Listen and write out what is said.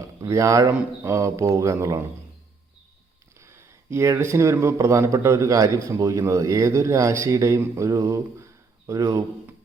വ്യാഴം പോവുക എന്നുള്ളതാണ്. ഈ ഏഴരശനി വരുമ്പോൾ പ്രധാനപ്പെട്ട ഒരു കാര്യം സംഭവിക്കുന്നത്, ഏതൊരു രാശിയുടെയും ഒരു ഒരു